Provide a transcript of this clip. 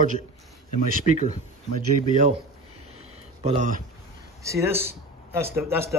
It and my speaker, my JBL. But see this? That's the